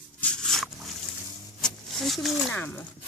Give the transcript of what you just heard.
มันคือมีน้ำเหรอ